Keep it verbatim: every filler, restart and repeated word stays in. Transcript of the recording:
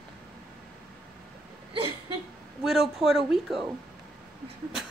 Widow Puerto Rico.